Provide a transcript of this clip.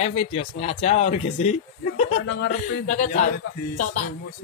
Video sengaja ora sih. Ora nang ngarepe. Lah kan cok tak.